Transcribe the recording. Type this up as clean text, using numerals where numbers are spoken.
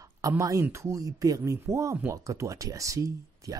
Amah in thu i pekmi hmuahhmuah ka tuah ṭheh a si, tiah.